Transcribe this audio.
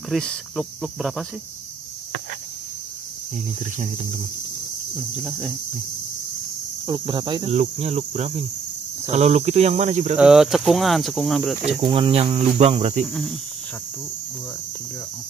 Keris luk berapa sih? Ini kerisnya nih teman-teman. Belum jelas eh. Nih. Luk berapa itu? Luknya luk berapa ini? Kalau luk itu yang mana sih berarti? Cekungan berarti. Cekungan yang lubang berarti. 1, 2, 3,